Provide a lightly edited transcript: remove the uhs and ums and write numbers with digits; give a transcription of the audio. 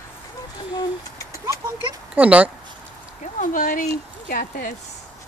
Come on, Pumpkin. Come on, Come on, Dunk. Come on, buddy. You got this.